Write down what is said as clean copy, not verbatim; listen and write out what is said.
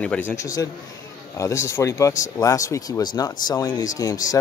Anybody's interested. This is 40 bucks. Last week he was not selling these games.